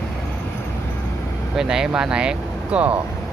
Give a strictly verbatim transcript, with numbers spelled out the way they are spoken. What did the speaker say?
ไปไหนมาไหนก็